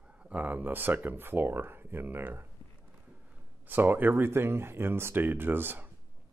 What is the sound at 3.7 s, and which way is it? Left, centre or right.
Speech, right.